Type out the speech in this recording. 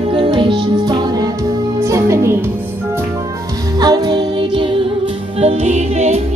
Decorations bought at Tiffany's. I really do believe in.